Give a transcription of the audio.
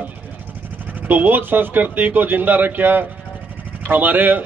तो वो संस्कृति को जिंदा रखा। हमारे।